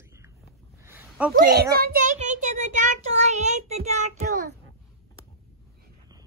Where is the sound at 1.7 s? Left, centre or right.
Right.